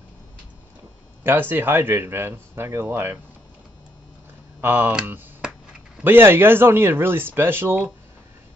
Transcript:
Gotta stay hydrated, man. Not gonna lie. But yeah, you guys don't need a really special.